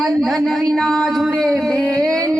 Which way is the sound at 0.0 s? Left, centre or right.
Centre.